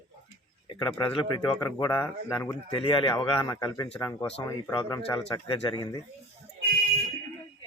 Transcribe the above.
ఇక్కడ ప్రజలు ప్రతి ఒక్కరికి కూడా దాని గురించి తెలియాలి, అవగాహన కల్పించడం కోసం ఈ ప్రోగ్రాం చాలా చక్కగా జరిగింది.